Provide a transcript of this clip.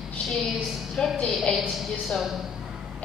She's 38 years old.